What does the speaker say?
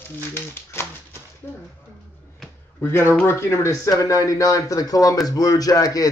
We've got a rookie number to 799 for the Columbus Blue Jackets,